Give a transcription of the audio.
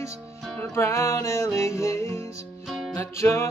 And a brown LA haze, not just.